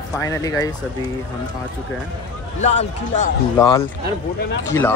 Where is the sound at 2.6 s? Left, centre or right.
Centre.